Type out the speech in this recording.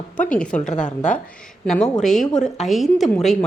அப்போ நீங்கள் சொல்கிறதா இருந்தால் நம்ம ஒரே ஒரு 5 முறை.